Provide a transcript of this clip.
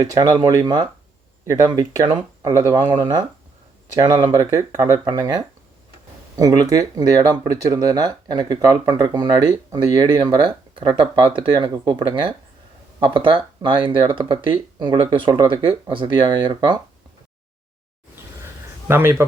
Channel மூலிமா இடம் விற்கணும் அல்லது வாங்கணுன்னா சேனல் நம்பருக்கு கான்டாக்ட் பண்ணுங்கள். உங்களுக்கு இந்த இடம் பிடிச்சிருந்ததுன்னா எனக்கு கால் பண்ணுறதுக்கு முன்னாடி அந்த ஏடி நம்பரை கரெக்டாக பார்த்துட்டு எனக்கு கூப்பிடுங்க. அப்போ தான் நான் இந்த இடத்த பற்றி உங்களுக்கு சொல்கிறதுக்கு வசதியாக இருக்கும். நம்ம இப்போ.